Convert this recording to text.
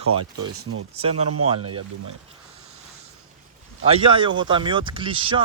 Тобто, ну, це нормально, я думаю. А я його там і от кліща.